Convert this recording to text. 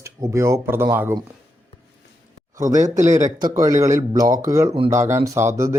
ഉപയോഗപ്രദമാകും. ഹൃദയത്തിലെ രക്തക്കുഴലുകളിൽ ബ്ലോക്കുകൾ ഉണ്ടാകാൻ സാധ്യത.